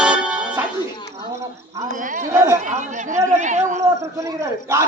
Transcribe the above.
சரி. உள்ள ஒருத்தர் சொல்லிக்கிறாரு. யாரு?